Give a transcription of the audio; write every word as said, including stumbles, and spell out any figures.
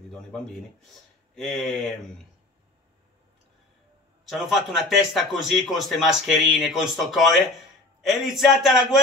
Di donne e bambini. E ci hanno fatto una testa così con ste mascherine, con sto core. È iniziata la guerra.